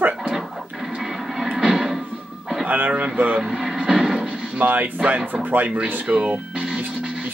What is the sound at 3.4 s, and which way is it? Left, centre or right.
Vehicle, centre.